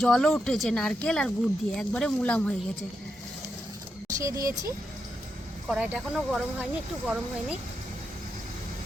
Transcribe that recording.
জলও উঠেছে নারকেল আর গুড় দিয়ে, একবারে মুলাম হয়ে গেছে। বসিয়ে দিয়েছি, কড়াইটা এখনও গরম হয়নি, একটু গরম হয়নি।